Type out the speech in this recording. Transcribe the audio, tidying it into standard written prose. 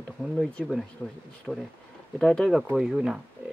ほんの一部の人で、大体がこういうふうな。